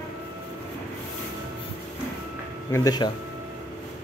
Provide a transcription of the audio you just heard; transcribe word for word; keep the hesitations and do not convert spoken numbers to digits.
Ganda siya.